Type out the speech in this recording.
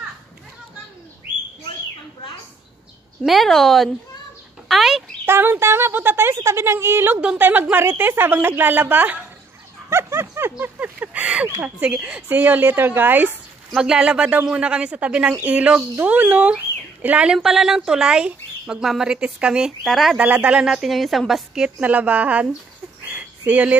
Meron. Ay, tamang-tama. Punta tayo sa tabi ng ilog. Doon tayo magmarites habang naglalaba. Sige, see you later, guys. Maglalaba daw muna kami sa tabi ng ilog. Doon, no. Ilalim pala ng tulay. Magmamarites kami. Tara, dala-dala natin yung isang basket na labahan. See you later.